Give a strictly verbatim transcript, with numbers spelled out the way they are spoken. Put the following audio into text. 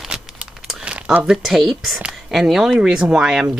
of the tapes. And the only reason why I'm